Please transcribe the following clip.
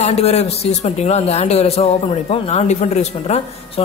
Antivirus use பண்ணுறீங்களோ அந்த ஆன்டிவைரஸை open பண்ணிப்போம். நான் டிஃபெண்டர் யூஸ் பண்ணுறேன். ஸோ.